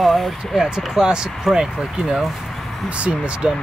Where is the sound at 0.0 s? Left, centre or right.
Centre.